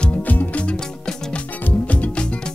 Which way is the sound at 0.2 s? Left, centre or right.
Left.